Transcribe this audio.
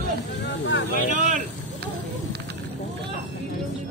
Idol!